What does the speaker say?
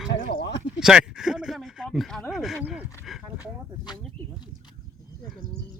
ใช่หรือเปล่าวะ ใช่ ไม่ใช่แมงปอพี่ผ่านเออ คันโค้งแล้วแต่ทำไมไม่ติดวะพี่ เรียกกัน